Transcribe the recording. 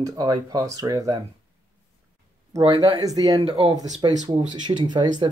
I pass 3 of them. Right, that is the end of the Space Wolves shooting phase. They've